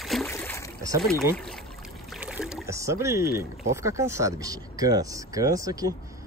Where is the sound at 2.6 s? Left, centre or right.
Centre.